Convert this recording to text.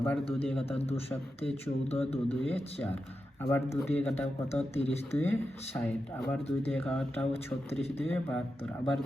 আবার 2 দিয়ে কাটাও 2 7 14, 2 2 4। আবার 2 দিয়ে কাটাও কত? 30 2 60। আবার 2 দিয়ে কাটাও 36 2 72। আবার।